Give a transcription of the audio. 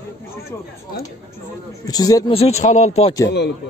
373 halol poki.